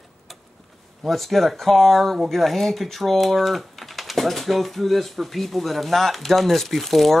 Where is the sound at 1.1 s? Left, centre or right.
Centre.